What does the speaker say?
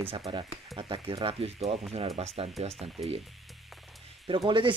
Para ataques rápidos y todo va a funcionar bastante, bastante bien. Pero como les decía,